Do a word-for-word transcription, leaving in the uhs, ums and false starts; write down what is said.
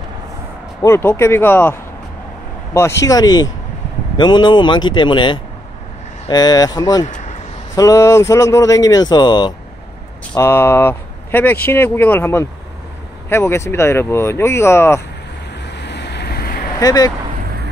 오늘 도깨비가 뭐 시간이 너무너무 많기 때문에 에, 한번 설렁설렁 돌아다니면서 아, 태백 시내 구경을 한번 해보겠습니다, 여러분. 여기가 태백.